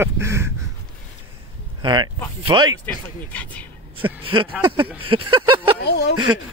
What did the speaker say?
All right, fight! Like me, God damn it. All over.